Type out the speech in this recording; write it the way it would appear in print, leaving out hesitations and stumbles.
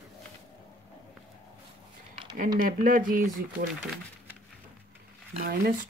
And nabla g is equal to minus.